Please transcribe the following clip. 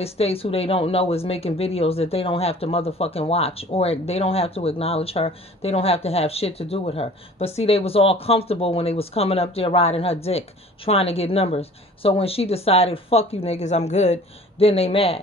States who they don't know is making videos that they don't have to motherfucking watch, or they don't have to acknowledge her. They don't have to have shit to do with her. But see, they was all comfortable when they was coming up there riding her dick, trying to get numbers. So when she decided, fuck you niggas, I'm good, then they mad.